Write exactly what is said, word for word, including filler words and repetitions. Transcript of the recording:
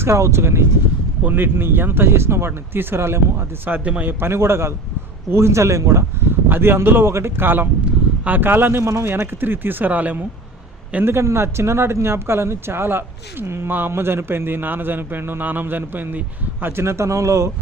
తీసుకురావచ్చు కానీ కొన్నిటిని ఎంత చేసినా వాటిని తీసుకురాలేము. అది సాధ్యమయ్యే పని కూడా కాదు, ఊహించలేము కూడా. అది అందులో ఒకటి కాలం. ఆ కాలాన్ని మనం వెనక్కి తిరిగి తీసుకురాలేము. ఎందుకంటే నా చిన్ననాటి జ్ఞాపకాలన్నీ చాలా, మా అమ్మ చనిపోయింది, నాన్న చనిపోయిండు, నానమ్మ చనిపోయింది. ఆ చిన్నతనంలో.